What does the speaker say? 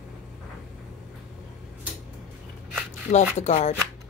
Love the guard.